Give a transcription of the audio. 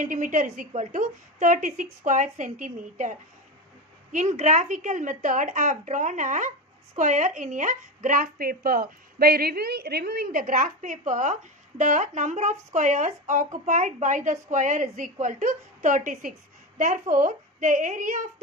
Centimeter is equal to 36 square centimeter. In graphical method, I have drawn a square in a graph paper. By removing the graph paper, the number of squares occupied by the square is equal to 36. Therefore, the area of